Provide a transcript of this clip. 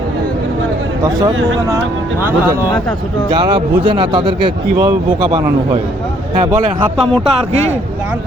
দর্শক বুঝেন, যারা বুঝে না তাদেরকে কিভাবে বোকা বানানো হয়। হ্যাঁ বলেন, হাত পা মোটা আর কি?